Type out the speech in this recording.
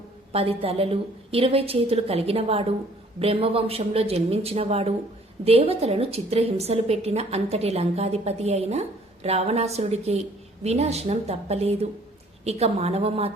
10 తలలు 20 చేతులు కలిగినవాడు, బ్రహ్మవంశంలో జన్మించినవాడు, దేవతలను చిత్రహింసలు పెట్టిన అంతటి లంకాధిపతి అయిన రావణాసురుడికే వినాశనం తప్పలేదు. ఇక మానవ.